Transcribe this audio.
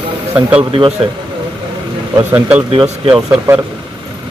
संकल्प दिवस है और संकल्प दिवस के अवसर पर।